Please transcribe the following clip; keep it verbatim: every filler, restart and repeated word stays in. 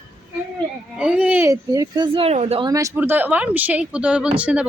Evet. Evet, bir kız var orada. Onur Meriç, burada var mı bir şey? Bu dolabın içinde.